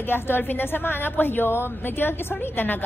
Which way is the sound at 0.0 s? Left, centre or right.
Left.